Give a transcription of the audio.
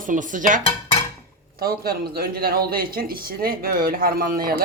Sosumuz sıcak. Tavuklarımız da önceden olduğu için içini böyle harmanlayalım.